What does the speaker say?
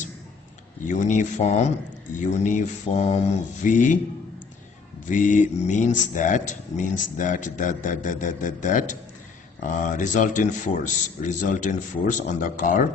Uniform V means that resultant force on the car.